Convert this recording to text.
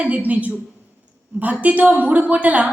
నిర్మించు. భక్తితో 3 పూటల.